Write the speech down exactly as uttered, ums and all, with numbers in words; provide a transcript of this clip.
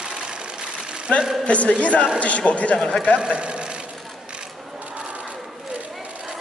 네, 됐습니다. 인사해 주시고 퇴장을 할까요? 네.